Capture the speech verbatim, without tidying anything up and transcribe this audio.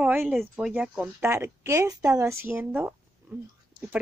Hoy les voy a contar qué he estado haciendo.